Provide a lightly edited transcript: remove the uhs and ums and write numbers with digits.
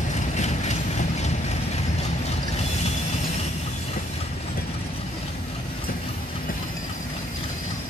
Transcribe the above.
(no speech)